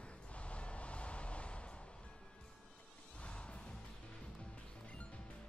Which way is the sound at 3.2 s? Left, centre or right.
Centre.